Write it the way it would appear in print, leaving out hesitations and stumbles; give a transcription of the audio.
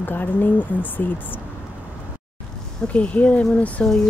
Gardening and seeds. Okay, here I'm going to show you.